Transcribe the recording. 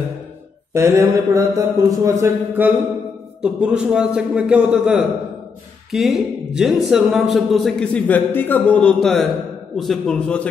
पहले हमने पढ़ा था पुरुषवाचक कल, तो पुरुषवाचक में क्या होता था कि जिन सर्वनाम शब्दों से किसी व्यक्ति का बोध होता है उसे पुरुषवाचक।